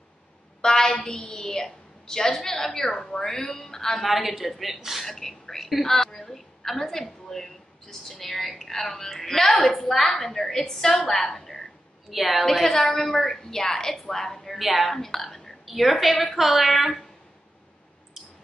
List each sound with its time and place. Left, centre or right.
0.6 s a sound: left
1.1 s a woman's voice: left
3.3 s speech: left
3.6 s a woman's voice: centre
4.0 s a woman's voice: centre
5.0 s a woman's voice: centre
12.1 s a woman's voice: centre
12.9 s a woman's voice: centre
14.6 s a woman's voice: centre
15.0 s speech: centre
15.6 s a woman's voice: centre